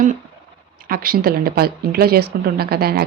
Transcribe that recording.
అక్షింతలు అంటే ఇంట్లో చేసుకుంటుంటాం కదా!